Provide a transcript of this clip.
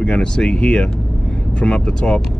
We're going to see here from up the top.